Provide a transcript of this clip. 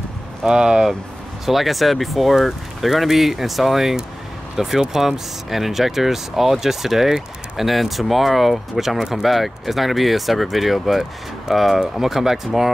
So like I said before, they're going to be installing the fuel pumps and injectors all just today, and then tomorrow, which I'm going to come back, it's not going to be a separate video, but I'm going to come back tomorrow.